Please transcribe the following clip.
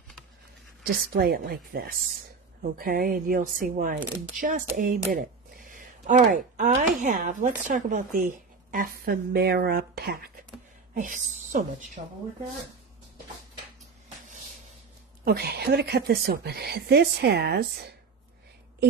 Display it like this, okay? And you'll see why in just a minute. All right, let's talk about the Ephemera pack. I have so much trouble with that. Okay, I'm going to cut this open. This has